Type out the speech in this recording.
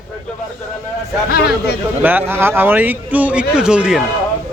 আমার একটু একটু ঝোল দিয়েন।